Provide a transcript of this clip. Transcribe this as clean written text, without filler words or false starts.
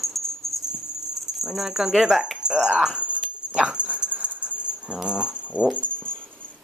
Oh no, I can't get it back. Ah. Ah. Oh.